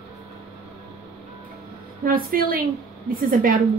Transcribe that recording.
And I was feeling this is about a